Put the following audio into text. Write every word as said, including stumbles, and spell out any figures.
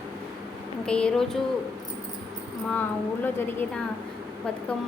ఇంకా ఈరోజు మా ఊళ్ళో జరిగిన బతుకమ్మ.